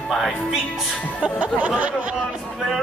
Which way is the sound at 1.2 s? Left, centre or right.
Right.